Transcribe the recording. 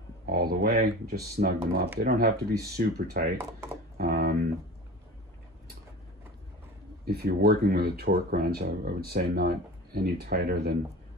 All the way, just snug them up. They don't have to be super tight. If you're working with a torque wrench, I would say not any tighter than